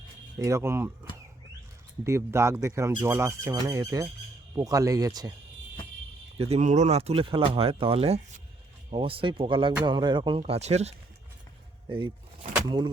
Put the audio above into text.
এইরকম ডিপ দাগ দেখলাম জল আসছে, মানে এতে পোকা লেগেছে। যদি মুড়ো না তুলে ফেলা হয় তাহলে অবশ্যই পোকা লাগবে। আমরা এরকম গাছের এই মূল।